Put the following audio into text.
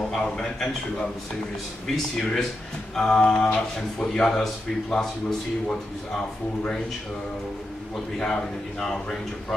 Our entry-level series, V series, and for the others, V plus, you will see what is our full range, what we have in our range of products.